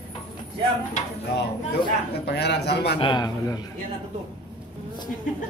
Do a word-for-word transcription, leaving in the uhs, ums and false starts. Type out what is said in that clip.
Siap. Oh, itu Pangeran Salman. Ah, benar. Iya, nah tutup.